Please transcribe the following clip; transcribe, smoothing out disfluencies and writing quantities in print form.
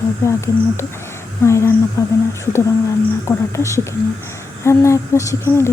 হবে, আগের মতো মায়ের রান্না পাবে না। সুতরাং রান্না করাটা শিখে নেওয়া। রান্না একবার শিখে নিলে।